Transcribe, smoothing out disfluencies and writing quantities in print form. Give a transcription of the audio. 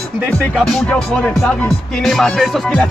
De este capullo, joder, Zaggy. Tiene más versos que las